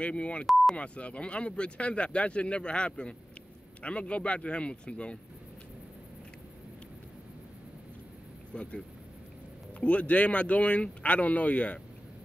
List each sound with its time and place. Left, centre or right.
0.0 s speech: left
8.5 s speech: left
9.8 s speech: left